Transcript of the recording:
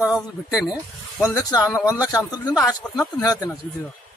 ಬಿಟ್ಟೇನಿ. 1 ಲಕ್ಷ ಅಂತರದಿಂದ ಆರಿಸಿ ಬರ್ತೀನಿ ಅಂತ ಹೇಳ್ತೇನೆ. ಇದು.